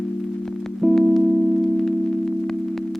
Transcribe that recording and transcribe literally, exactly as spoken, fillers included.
(no speech)